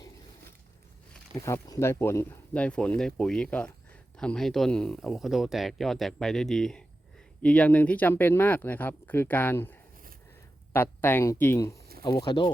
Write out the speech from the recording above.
นะครับ ได้ฝนได้ปุ๋ยก็ทำให้ต้นอะโวคาโดแตกยอดแตกใบได้ดี อีกอย่างหนึ่งที่จำเป็นมากนะครับ คือการ ตัดแต่งกิ่งอะโวคาโด